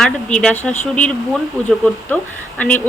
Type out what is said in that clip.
দিদা শাশুড়ির বোন পুজো করতো, মানে।